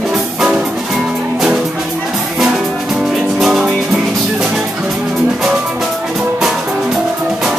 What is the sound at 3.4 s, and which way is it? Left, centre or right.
Music, centre.